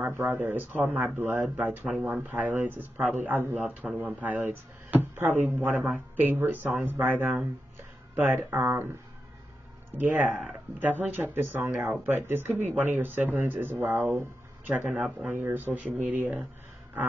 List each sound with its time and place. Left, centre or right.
0.1 s speech: right
1.9 s speech: centre; by 8.7 s right
9.9 s speech: right
11.7 s speech: centre
12.0 s speech: right
14.9 s speech: centre